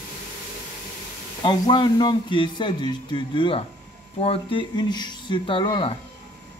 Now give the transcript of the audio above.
On voit un homme qui essaie de porter ce talon-là.